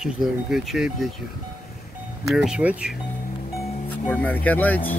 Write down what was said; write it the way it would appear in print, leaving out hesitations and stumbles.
They're in good shape. Did you mirror switch, automatic headlights.